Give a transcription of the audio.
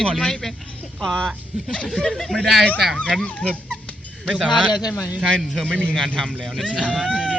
ไม่เป็นขอ ไม่ได้จ้ะงั้นเธอ ไม่สามารถ แล้วใช่ไหม ใช่เธอไม่มีงานทำแล้วในชีวิต